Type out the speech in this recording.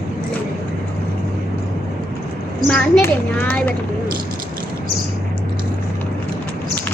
ဒီမှာအနှစ်တွေအများကြီးပဲတကယ်။